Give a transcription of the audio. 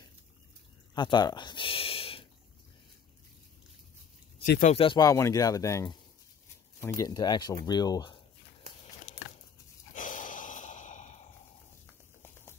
I thought, see, folks, that's why I want to get out of the dang. I want to get into actual real.